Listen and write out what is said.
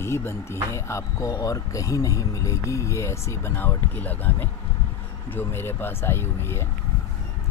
ही बनती हैं, आपको और कहीं नहीं मिलेगी ये ऐसी बनावट की लगामें जो मेरे पास आई हुई है।